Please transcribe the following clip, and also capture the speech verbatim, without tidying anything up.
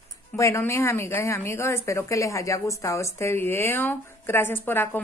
Bueno, mis amigas y amigos, espero que les haya gustado este video. Gracias por acompañarme.